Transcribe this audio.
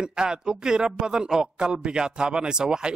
Aad u qiiro badan oo qalbiga taabanaysa waxay.